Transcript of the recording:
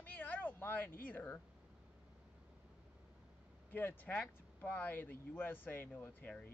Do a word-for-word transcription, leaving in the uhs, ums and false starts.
I mean, I don't mind either. Get attacked by the U S A military.